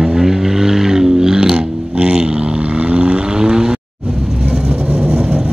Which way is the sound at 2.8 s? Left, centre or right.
Right.